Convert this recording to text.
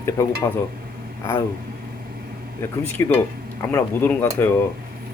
진짜 배고파서 아유, 그냥 금식기도 아무나 못 오는 것 같아요.